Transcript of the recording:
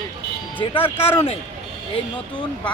যেটার কারণে এই নতুন।